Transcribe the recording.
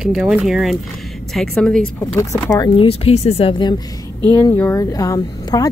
Can go in here and take some of these books apart and use pieces of them in your project.